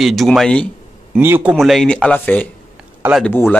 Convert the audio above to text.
Ye juguman ye, n'i ye ko mun laɲini Ala fɛ, Ala de b'o la.